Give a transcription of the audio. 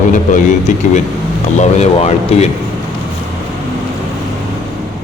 പ്രകീർത്തിക്കുവിൻ, അള്ളാഹുവിനെ വാഴ്ത്തുവിൻ.